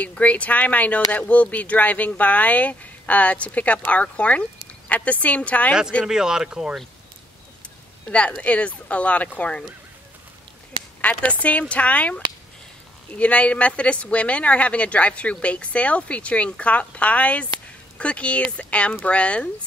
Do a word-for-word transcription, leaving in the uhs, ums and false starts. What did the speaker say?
Great time. I know that we'll be driving by uh, to pick up our corn. At the same time, That's going to be a lot of corn. That it is a lot of corn. At the same time, United Methodist Women are having a drive-through bake sale featuring pies, cookies, and breads.